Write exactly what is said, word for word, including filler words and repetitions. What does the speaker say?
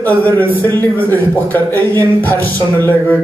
Öðru þyljum við upp okkar eigin persónulegu.